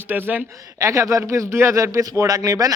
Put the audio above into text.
খুঁজতেছেন, 1000 piece 2000 piece product নেবেন।